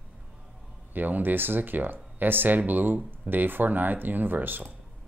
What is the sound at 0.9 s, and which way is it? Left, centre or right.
Speech, right.